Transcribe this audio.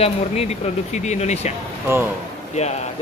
Murni diproduksi di Indonesia. Oh. Ya.